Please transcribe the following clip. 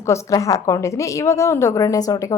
ಅದಕ್ಕೋಸ್ಕರ ಹಾಕ್ಕೊಂಡಿದ್ದೀನಿ. ಇವಾಗ ಒಂದು ಒಗ್ಗರಣೆ ಸೌಟಿಗೆ.